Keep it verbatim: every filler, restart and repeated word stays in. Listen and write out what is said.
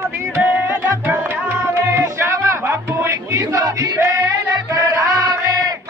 دی ویل کراوے۔ شابا باپو اکی سو دی ویل کراوے۔